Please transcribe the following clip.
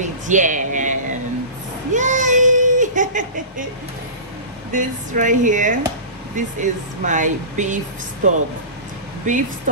Ingredients. Yay! This right here, this is my beef stock. Beef stock.